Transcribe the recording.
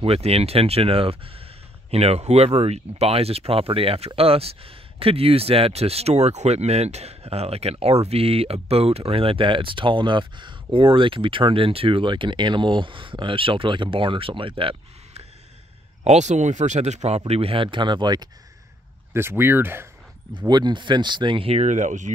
with the intention of, you know, whoever buys this property after us could use that to store equipment, like an RV, a boat, or anything like that. It's tall enough, or they can be turned into like an animal shelter, like a barn or something like that. Also, when we first had this property, we had kind of like this weird wooden fence thing here that was